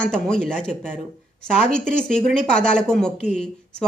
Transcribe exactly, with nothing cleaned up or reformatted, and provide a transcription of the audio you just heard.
వృత్తాంతము ఇలా చెప్పారు. సావిత్రి శ్రీగురుని పాదాలకు మొక్కి.